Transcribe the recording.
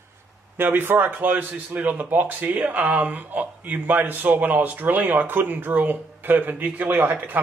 Now before I close this lid on the box here, you may have saw when I was drilling, I couldn't drill perpendicularly. I had to come